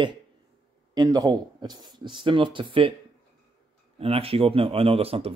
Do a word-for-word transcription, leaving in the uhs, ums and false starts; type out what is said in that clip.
In the hole. It's, it's slim enough to fit and actually go up now. I know that's not the